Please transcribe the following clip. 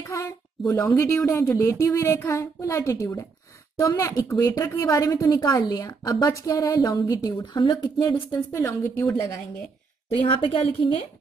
रेखा है वो लॉन्गिट्यूड है, जो लेटी हुई रेखा है वो लैटिट्यूड है। तो हमने इक्वेटर के बारे में तो निकाल लिया, अब बच क्या रहा है? लॉन्गिट्यूड। हम लोग कितने डिस्टेंस पे लॉन्गिट्यूड लगाएंगे, तो यहाँ पे क्या लिखेंगे?